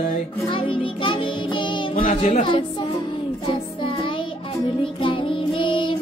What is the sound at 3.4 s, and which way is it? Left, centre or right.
Music, left.